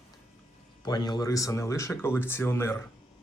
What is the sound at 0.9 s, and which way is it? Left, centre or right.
Speech, centre.